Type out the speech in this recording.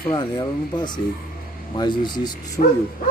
Flanela eu não passei, mas os riscos sumiu.